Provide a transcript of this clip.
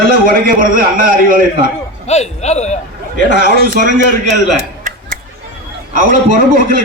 உடைக்கப்படுறது அண்ணா அறிவாலயம் தான். ஏன்னா அவ்வளவு சுரங்கம் இருக்கு அதுல, அவ்வளவு புறம்போக்குல.